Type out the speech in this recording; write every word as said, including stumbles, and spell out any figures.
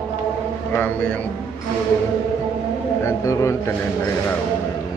Rame yang turun dan turun dan yang naik rame.